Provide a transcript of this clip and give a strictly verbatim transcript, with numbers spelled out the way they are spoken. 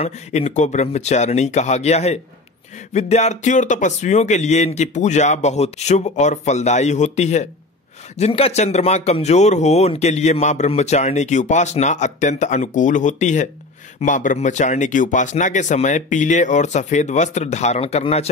इनको ब्रह्मचारिणी कहा गया है। विद्यार्थी और तपस्वियों के लिए इनकी पूजा बहुत शुभ और फलदायी होती है। जिनका चंद्रमा कमजोर हो उनके लिए मां ब्रह्मचारिणी की उपासना अत्यंत अनुकूल होती है। मां ब्रह्मचारिणी की उपासना के समय पीले और सफेद वस्त्र धारण करना चाहिए।